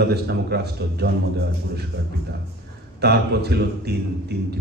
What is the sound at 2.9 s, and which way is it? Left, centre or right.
A man's voice, right.